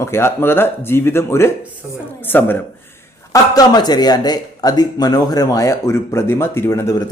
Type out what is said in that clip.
Okay, ആത്മകഥ ജീവിതം ഒരു സമരം. അക്കാമ്മ ചെറിയാന്റെ അതിമനോഹരമായ ഒരു പ്രതിമ തിരുവനന്തപുരത്ത്.